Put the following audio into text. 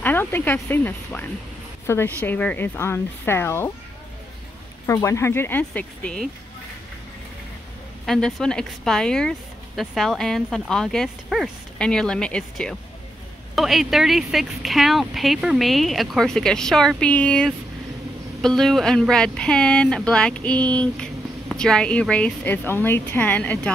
I don't think I've seen this one. So the shaver is on sale for $160. And this one expires, the sale ends on August 1st, and your limit is 2. So a 36 count Papermate. Of course, you get Sharpies, blue and red pen, black ink, dry erase is only $10.